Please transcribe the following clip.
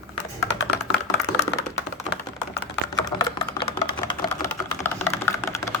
(no speech)